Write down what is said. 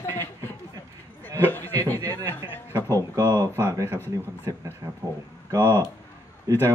ครับผมก็ฝากด้วยครับ Slim Concept นะครับผมก็ ดีใจ